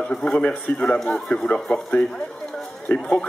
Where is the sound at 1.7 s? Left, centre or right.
Left.